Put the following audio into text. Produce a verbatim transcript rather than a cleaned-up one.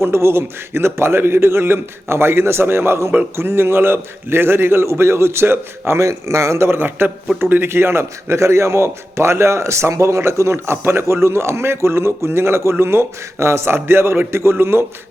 കൊണ്ടുപോകും. ഇന്ന് പല വീടുകളിലും ആ, വൈകുന്ന സമയമാകുമ്പോൾ കുഞ്ഞുങ്ങൾ ലഹരികൾ ഉപയോഗിച്ച് ആമേൻ ന- എന്താ പറയുക, നഷ്ടപ്പെട്ടുകൊണ്ടിരിക്കുകയാണ്. നിനക്കറിയാമോ, പല സംഭവം നടക്കുന്നുണ്ട്. അപ്പനെ കൊല്ലുന്നു, അമ്മയെ കൊല്ലുന്നു, കുഞ്ഞുങ്ങളെ കൊല്ലുന്നു, ആ, അധ്യാപകർ വെട്ടിക്കൊല്ലുന്നു.